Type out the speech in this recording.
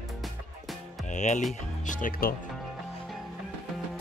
Rally strikt op.